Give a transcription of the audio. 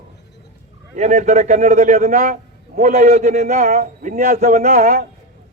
ಏನ್ ಹೇಳ್ತಾರೆ ಕನ್ನಡದಲ್ಲಿ ಅದನ್ನ, ಮೂಲ ಯೋಜನೆಯನ್ನ ವಿನ್ಯಾಸವನ್ನ.